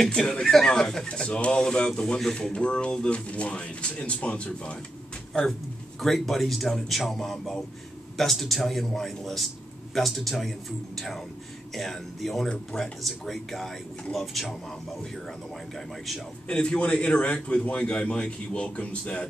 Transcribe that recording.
10 o'clock. It's all about the wonderful world of wines, and sponsored by our great buddies down at Ciao Mambo, best Italian wine list, best Italian food in town. And the owner, Brett, is a great guy. We love Ciao Mambo here on the Wine Guy Mike Show. And if you want to interact with Wine Guy Mike, he welcomes that.